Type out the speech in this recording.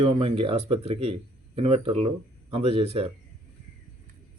మంగి ఆసుపత్రికి ఇన్వర్టర్లు అందజేశారు.